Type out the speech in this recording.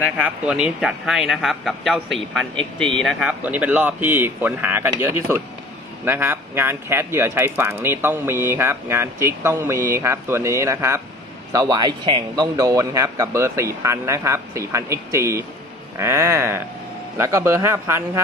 นะครับตัวนี้จัดให้นะครับกับเจ้า 4,000 XG นะครับตัวนี้เป็นรอบที่ค้นหากันเยอะที่สุด นะครับงาน cast เหยื่อชายฝั่งนี่ต้องมีครับงาน jig ต้องมีครับตัวนี้นะครับสวายแข่งต้องโดนครับกับเบอร์ 4,000 นะครับ 4,000 XG แล้วก็เบอร์ 5,000 ครับ